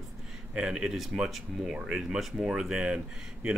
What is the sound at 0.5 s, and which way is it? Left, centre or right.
Speech, centre.